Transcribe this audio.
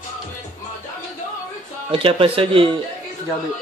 Ok, après ça, regardez.